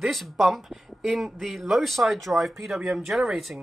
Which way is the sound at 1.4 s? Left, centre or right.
Centre.